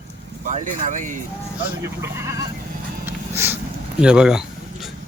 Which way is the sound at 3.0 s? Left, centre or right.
Centre.